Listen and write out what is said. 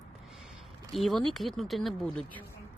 І вони квітнути не будуть.